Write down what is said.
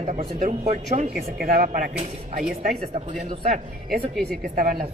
Era un colchón que se quedaba para crisis. Ahí está y se está pudiendo usar. Eso quiere decir que estaban las